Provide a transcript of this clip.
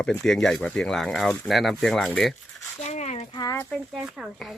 เป็นเตียงใหญ่กว่าเตียงหลังเอาแนะนำเตียงหลังดิ เตียงใหญ่นะคะ เป็นเตียงสองชั้น